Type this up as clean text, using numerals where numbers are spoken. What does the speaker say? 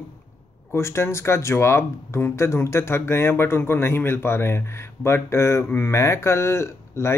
Questions का जवाब ढूंढते ढूंढते थक गए हैं, बट उनको नहीं मिल पा रहे हैं। बट मैं कल लाइव।